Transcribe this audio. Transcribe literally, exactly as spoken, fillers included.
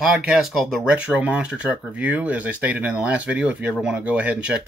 Podcast called the Retro Monster Truck Review, as I stated in the last video. If you ever want to go ahead and check